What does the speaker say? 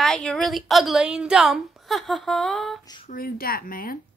You're really ugly and dumb. Ha ha ha. True dat, man.